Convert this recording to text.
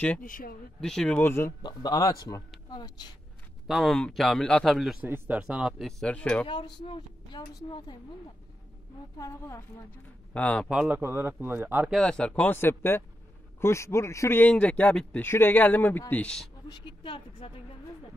Dişi abi. Dişi bir bozun. Anaç mı? Anaç. Tamam Kamil, atabilirsin. İstersen at, ister şey yok. Yavrusunu atayım bunu da. Bunu parlak olarak kullanacağım. Ha, parlak olarak kullanacağım. Arkadaşlar konsepte kuş şuraya inecek ya, bitti. Şuraya geldi mi bitti iş. O kuş gitti artık zaten, gelmez de.